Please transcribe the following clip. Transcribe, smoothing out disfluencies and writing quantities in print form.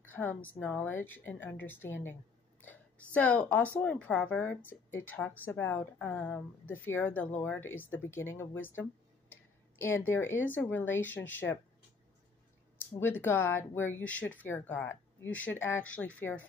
comes knowledge and understanding. So also in Proverbs, it talks about the fear of the Lord is the beginning of wisdom. And there is a relationship with God where you should fear God. You should actually fear